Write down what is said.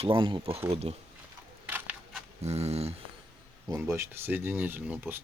Шлангу, походу. Вон, бачите, соединительну.